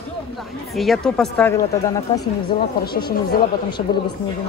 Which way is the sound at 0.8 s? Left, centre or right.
Centre.